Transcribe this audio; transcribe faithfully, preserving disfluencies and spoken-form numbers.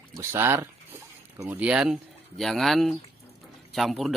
besar. Kemudian jangan campur.